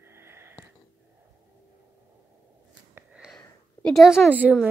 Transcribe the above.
It doesn't zoom.